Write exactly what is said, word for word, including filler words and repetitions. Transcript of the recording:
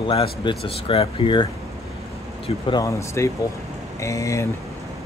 Last bits of scrap here to put on and staple, and